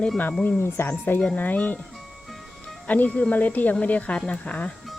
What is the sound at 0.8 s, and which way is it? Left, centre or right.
Speech, left.